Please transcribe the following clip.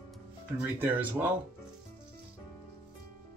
And right there as well.